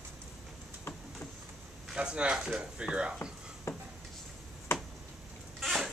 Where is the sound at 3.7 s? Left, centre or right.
Left.